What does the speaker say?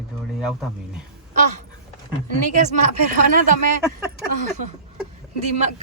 જોડે આવતા મહિને. આહ, નિકેશ, માફે કોના તમે દિમાગ.